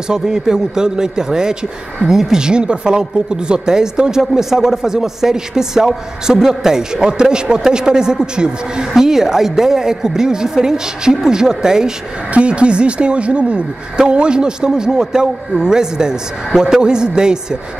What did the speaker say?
Pessoal vem me perguntando na internet, me pedindo para falar um pouco dos hotéis. Então a gente vai começar agora a fazer uma série especial sobre hotéis, hotéis para executivos. E a ideia é cobrir os diferentes tipos de hotéis que existem hoje no mundo. Então hoje nós estamos num hotel residence, um hotel residência.